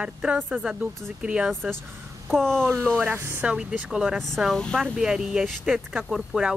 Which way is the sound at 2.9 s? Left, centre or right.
Right.